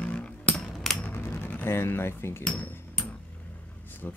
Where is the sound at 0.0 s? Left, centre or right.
Left.